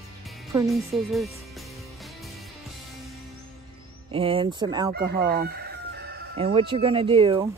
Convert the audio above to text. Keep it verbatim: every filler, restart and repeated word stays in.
Pruning scissors and some alcohol. And what you're gonna do